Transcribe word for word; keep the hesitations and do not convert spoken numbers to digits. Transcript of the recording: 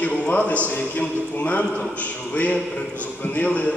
Керувалися яким документом, що ви зупинили?